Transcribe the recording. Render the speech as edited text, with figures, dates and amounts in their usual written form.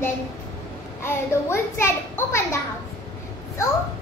Then the wolf said, open the house. So